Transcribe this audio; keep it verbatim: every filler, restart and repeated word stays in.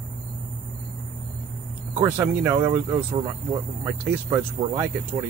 Of course, I'm, you know, that was, those were my, what my taste buds were like at twenty.